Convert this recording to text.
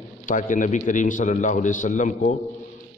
ताकि नबी करीम सल्लल्लाहु अलैहि वसल्लम को।